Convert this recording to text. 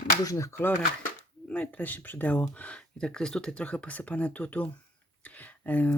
W różnych kolorach. No i teraz się przydało. I tak jest tutaj trochę posypane tu.